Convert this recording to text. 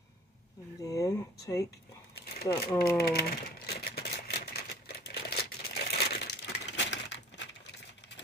And then take the